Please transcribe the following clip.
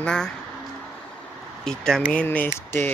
Y también.